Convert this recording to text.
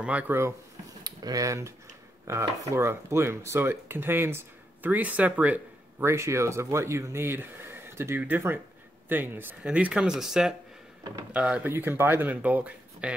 Micro, and FloraBloom. So it contains three separate ratios of what you need to do different things. And these come as a set, but you can buy them in bulk.